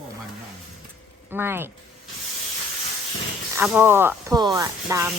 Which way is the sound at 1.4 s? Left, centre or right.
Centre.